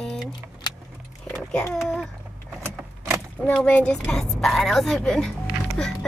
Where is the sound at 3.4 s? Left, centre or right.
Left.